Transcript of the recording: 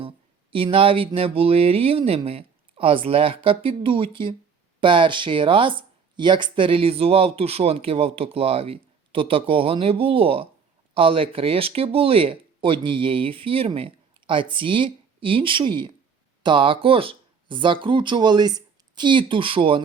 І навіть не були рівними, а злегка піддуті. Перший раз, як стерилізував тушонки в автоклаві, то такого не було. Але кришки були однієї фірми, а ці іншої. Також закручувались ті тушонки.